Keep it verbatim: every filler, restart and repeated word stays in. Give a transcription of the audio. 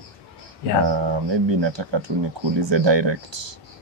Yeah. Uh, maybe nataka tu nikuulize direct.